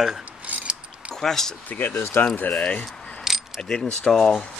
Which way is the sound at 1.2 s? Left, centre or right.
Centre.